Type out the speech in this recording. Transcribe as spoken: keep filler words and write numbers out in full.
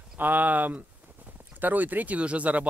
А второй и третий вы уже зарабатываете.